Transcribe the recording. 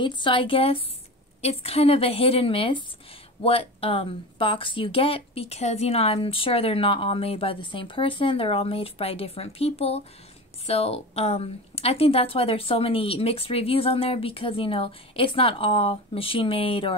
So I guess it's kind of a hit and miss what box you get, because, you know, I'm sure they're not all made by the same person. They're all made by different people. So I think that's why there's so many mixed reviews on there, because, you know, it's not all machine made.